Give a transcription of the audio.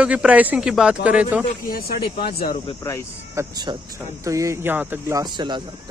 की प्राइसिंग की बात करें तो की है 5,500 रुपये प्राइस। अच्छा, तो ये यहाँ तक ग्लास चला जाता।